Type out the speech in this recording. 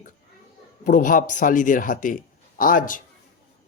প্রভাবশালীদের হাতে। আজ।